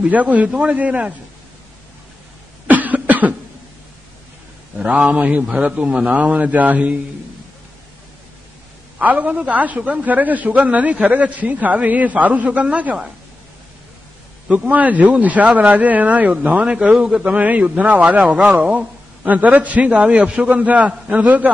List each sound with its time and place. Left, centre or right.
0.0 s a man's voice: right
2.7 s cough: right
4.7 s a man's voice: centre
8.9 s a man's voice: right
14.5 s a man's voice: right